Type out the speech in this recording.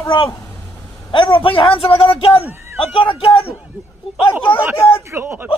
Rob! Everyone put your hands up, I got a gun! I've got a gun! I've got a gun!